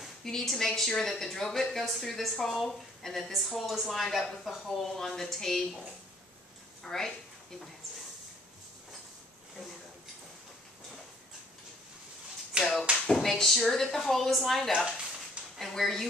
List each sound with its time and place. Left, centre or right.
0.2 s a woman's voice: centre
6.8 s speech: centre
12.5 s a sound: right
12.9 s a woman's voice: centre